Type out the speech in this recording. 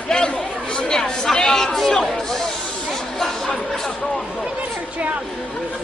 Silenzio!